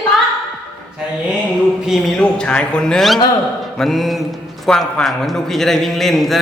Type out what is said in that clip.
ใช่เองลูกพี่มีลูกชายคนนึง เออ มันกว้างขวางมันลูกพี่จะได้วิ่งเล่นจะ